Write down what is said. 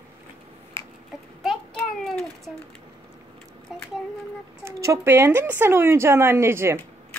Çok beğendin mi sen oyuncağını anneciğim?